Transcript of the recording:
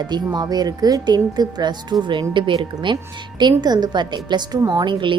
அதிகமாகவே இருக்குது. 10th +2 ரெண்டு பேருக்குமே. 10th வந்து பார்த்தேன் +2 மார்னிங் ரிலீஸ்.